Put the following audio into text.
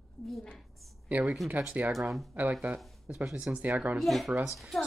VMAX. Yeah, we can catch the Aggron. I like that, especially since the Aggron is new for us.